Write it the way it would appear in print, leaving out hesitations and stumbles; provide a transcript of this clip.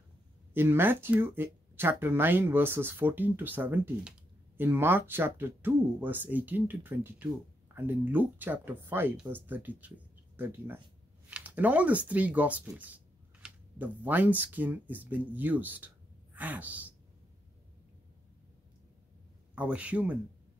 In Matthew chapter 9 verses 14 to 17, in Mark chapter 2 verse 18 to 22, and in Luke chapter 5 verse 33, 39. In all these three Gospels, the wineskin has been used as our human